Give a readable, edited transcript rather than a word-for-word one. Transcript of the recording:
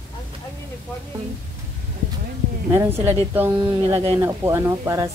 Meron sila ditong nilagay na upuan, no, para.